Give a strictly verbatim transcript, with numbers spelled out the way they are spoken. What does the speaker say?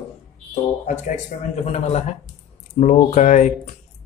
तो आज का एक्सपेरिमेंट जो होने वाला है, हम लोगों का एक।